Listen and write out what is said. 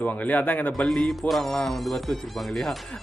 இல்லையா, அதாங்க இந்த பல்லி பூரான்லாம் வந்து வறுத்து வச்சிருப்பாங்க இல்லையா.